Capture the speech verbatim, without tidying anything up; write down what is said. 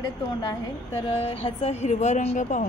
तोंड आहे, तर ह्याचा हिरवा रंग पाहून.